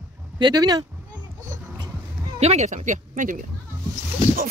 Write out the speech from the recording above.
بیاید ببینم. بیا من گرفتم، بیا من اینجا می‌گیرم.